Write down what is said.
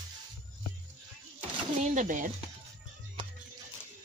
Clean the bed.